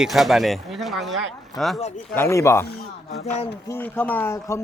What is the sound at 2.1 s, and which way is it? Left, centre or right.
Speech, centre.